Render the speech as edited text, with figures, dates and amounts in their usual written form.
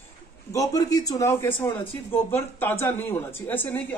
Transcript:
गोबर की चुनाव कैसा होना चाहिए? गोबर ताजा नहीं होना चाहिए। ऐसे नहीं कि।